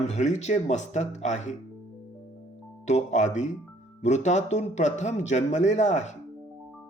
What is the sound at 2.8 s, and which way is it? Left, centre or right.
Speech, left.